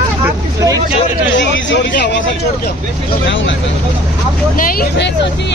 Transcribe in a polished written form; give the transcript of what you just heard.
नहीं, मैं सोची।